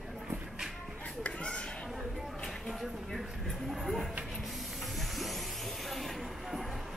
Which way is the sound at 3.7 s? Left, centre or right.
Centre.